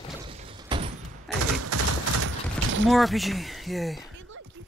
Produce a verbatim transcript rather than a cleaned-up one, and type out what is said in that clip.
Hey. More R P G, yay. Hey, look, you